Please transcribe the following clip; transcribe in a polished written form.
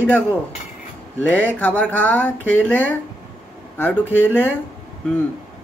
দেখো, লে খাবার খা, খেয়ে লে, আর একটু খেয়ে লে। হুম।